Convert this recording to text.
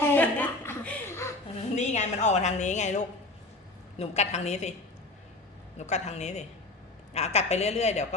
นี่ไงมันออกมาทางนี้ไงลูก หนูกัดทางนี้สิ หนูกัดทางนี้สิ อ่ะกัดไปเรื่อยๆเดี๋ยวก็